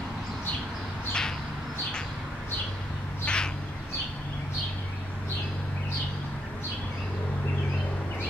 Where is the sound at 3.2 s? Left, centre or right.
Centre.